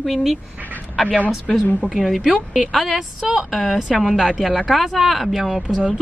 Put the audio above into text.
Quindi abbiamo speso un pochino di più. E adesso siamo andati alla casa, abbiamo posato